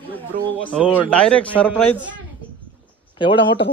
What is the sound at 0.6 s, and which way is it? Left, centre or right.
A man's voice, centre.